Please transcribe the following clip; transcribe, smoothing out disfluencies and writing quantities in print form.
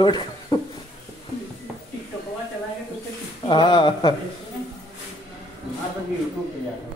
टिकटॉकवा चलाएंगे तो हाँ। यूट्यूब पे जाकर।